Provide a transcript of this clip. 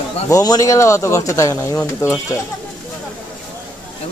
বউ মরে গেলে অত কষ্ট থাকে না, ইমন তো কষ্ট হয়।